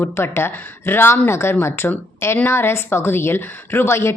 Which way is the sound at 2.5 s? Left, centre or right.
Left.